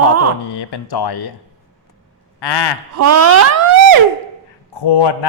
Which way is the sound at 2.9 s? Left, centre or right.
Right.